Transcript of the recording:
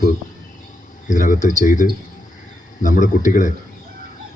ഇതിനകത്ത് ചെയ്ത് നമ്മുടെ കുട്ടികളെ.